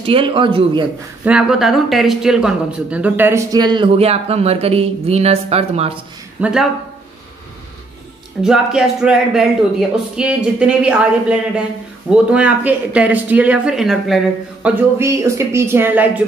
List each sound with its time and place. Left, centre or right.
0.0 s speech: right
1.2 s speech: centre; by 5.9 s right
6.4 s speech: centre
8.4 s speech: centre